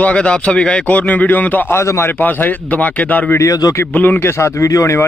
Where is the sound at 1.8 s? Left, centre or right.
Left.